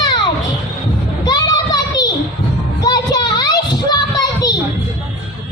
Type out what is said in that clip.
Ganpati Gaja Ashwapati.